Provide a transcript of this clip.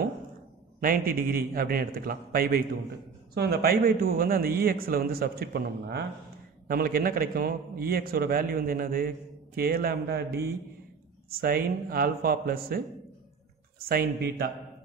90 degree அப்படின்னு எடுத்துக்கலாம், by by டூன்ட்டு. So அந்த by by two வந்து அந்த இஎக்ஸில் வந்து சப்ஸ்டியூட் பண்ணோம்னா நம்மளுக்கு என்ன கிடைக்கும்? இஎக்ஸோட வேல்யூ வந்து என்னது? K lambda d sine alpha plus sine beta.